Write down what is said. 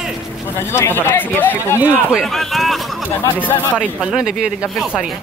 Paparazzi riesce comunque a fare il pallone dai piedi degli avversari.